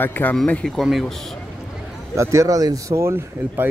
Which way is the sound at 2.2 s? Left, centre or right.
Right.